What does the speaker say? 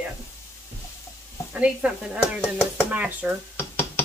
I need something other than this masher.